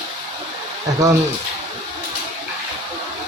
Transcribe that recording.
এখন।